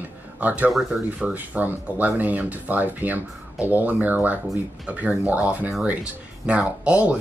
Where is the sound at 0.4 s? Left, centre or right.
Right.